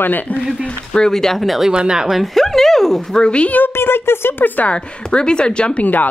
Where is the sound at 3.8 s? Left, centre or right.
Left.